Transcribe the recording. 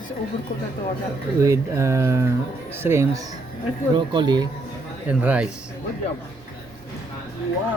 It's overcooked na to. With shrimps, broccoli, and rice. Good job. Wow.